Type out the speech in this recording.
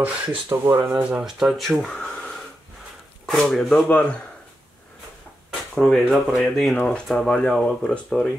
Još isto gore ne znam šta ću. Krov je dobar. Krov je zapravo jedino što valja u ovoj prostoriji.